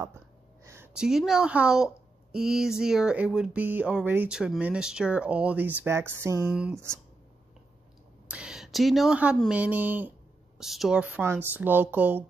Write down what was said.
Do you know how easier it would be already to administer all these vaccines? Do you know how many storefronts, local